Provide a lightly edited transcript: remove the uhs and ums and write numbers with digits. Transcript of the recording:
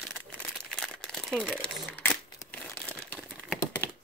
Hangers.